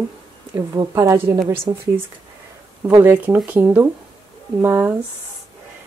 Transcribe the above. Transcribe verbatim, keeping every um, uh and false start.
Eu vou parar de ler na versão física, vou ler aqui no Kindle, mas.